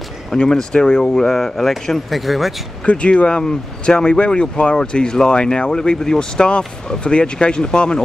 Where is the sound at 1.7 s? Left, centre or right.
Centre.